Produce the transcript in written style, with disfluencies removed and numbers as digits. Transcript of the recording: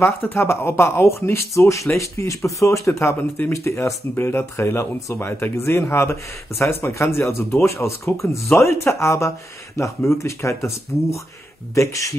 Erwartet habe, aber auch nicht so schlecht, wie ich befürchtet habe, nachdem ich die ersten Bilder, Trailer und so weiter gesehen habe. Das heißt, man kann sie also durchaus gucken, sollte aber nach Möglichkeit das Buch wegschieben.